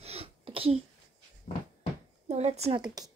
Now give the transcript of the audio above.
The key. No, that's not the key.